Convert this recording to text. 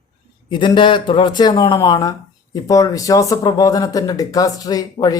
ഇതിന്റെ തുടർച്ചയെന്നോണമാണ് ഇപ്പോൾ വിശ്വാസ പ്രബോധനത്തിന്റെ ഡിക്കാസ്ട്രി വഴി.